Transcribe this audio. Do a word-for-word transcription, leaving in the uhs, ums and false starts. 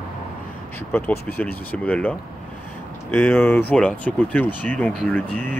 Je suis pas trop spécialiste de ces modèles-là. Et euh, voilà, de ce côté aussi, donc je le dis.